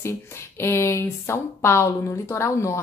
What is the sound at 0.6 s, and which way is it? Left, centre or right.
Speech, left.